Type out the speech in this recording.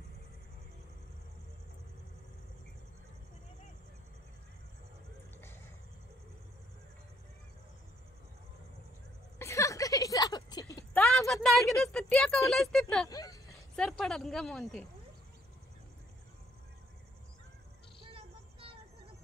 ताबत नाही की नुसतं टेकवलंच तिथं. सर पडत गमवून ते.